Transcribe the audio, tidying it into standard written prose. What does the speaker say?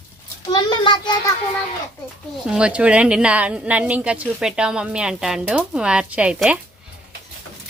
ఇంకో చూడండి, నన్ను ఇంకా చూపెట్టావు మమ్మీ అంటాండు మార్చి అయితే.